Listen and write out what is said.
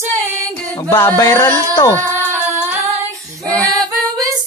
Magba-viral to. Forever we